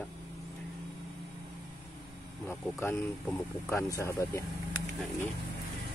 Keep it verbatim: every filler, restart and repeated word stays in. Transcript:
Melakukan pemupukan sahabat ya. Nah ini.